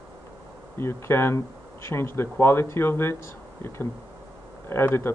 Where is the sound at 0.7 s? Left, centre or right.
Left.